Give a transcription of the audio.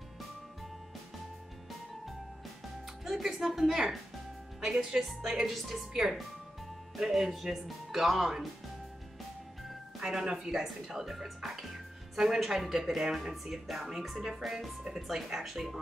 I feel like there's nothing there. Like it's just, like it just disappeared. It is just gone. I don't know if you guys can tell a difference. I can't. So I'm gonna try to dip it in and see if that makes a difference. If it's like actually